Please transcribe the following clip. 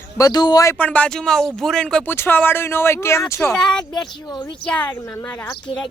બધું હોય પણ બાજુમાં ઊભું રહીને કોઈ પૂછવા વાળું ન હોય કેમ છો. આખી રાત બેઠી હોઉં વિચારમાં, મારા આખી રાત.